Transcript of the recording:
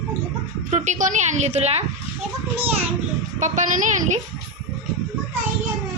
फ्रुटी कोणी आणली तुला? पप्पानं नाही आणली?